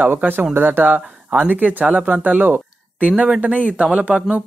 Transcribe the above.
అవకాశం ఉండదట. అందుకే చాలా ప్రాంతాల్లో తిన్న వెంటనే ఈ తమలపాకును